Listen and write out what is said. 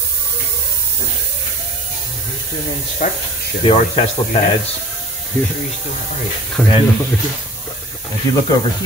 He's doing inspection. They are Tesla pads. Sure he's doing it right. And if you look over